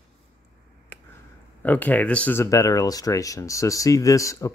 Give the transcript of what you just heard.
Okay, this is a better illustration. So see this?